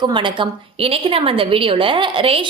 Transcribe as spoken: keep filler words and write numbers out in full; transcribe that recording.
வணக்கம். இன்னைக்கு நம்ம அந்த வீடியோல ரேஷன்.